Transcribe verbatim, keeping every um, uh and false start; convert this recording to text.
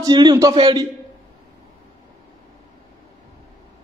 Ti rí ohun tó fẹ́ rí.